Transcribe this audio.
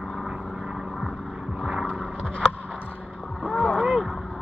No way.